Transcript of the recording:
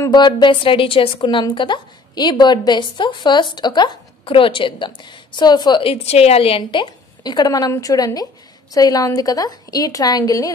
Bird base ready చేసుకున్నాం కదా, ఈ బర్డ్ బేస్తో ఫస్ట్ ఒక క్రో చేద్దాం. సో ఇది చేయాలి అంటే ఇక్కడ మనం చూడండి, సో ఇలా ఉంది కదా, ఈ ట్రయాంగిల్ని.